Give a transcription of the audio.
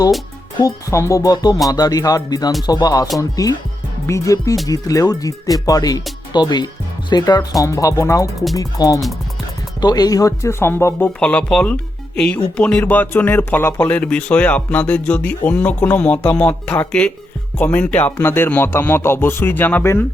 তো খুব সম্ভবত মাদারিহাট বিধানসভা আসনটি বিজেপি জিতলেও জিততে পারে, তবে সেটার সম্ভাবনাও খুবই কম। তো এই হচ্ছে সম্ভাব্য ফলাফল। এই উপনির্বাচনের ফলাফলের বিষয়ে আপনাদের যদি অন্য কোনো মতামত থাকে, কমেন্টে আপনাদের মতামত অবশ্যই জানাবেন।